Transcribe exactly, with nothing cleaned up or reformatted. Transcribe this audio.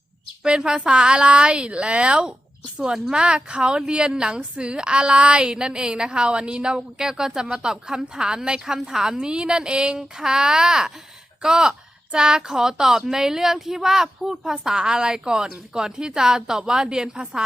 เป็นภาษาอะไรแล้วส่วนมากเขาเรียนหนังสืออะไรนั่นเองนะคะ วันนี้น้องแก้วก็จะมาตอบคำถามในคำถามนี้นั่นเองค่ะ ก็จะขอตอบในเรื่องที่ว่าพูดภาษาอะไรก่อน ก่อนที่จะตอบว่าเรียนภาษา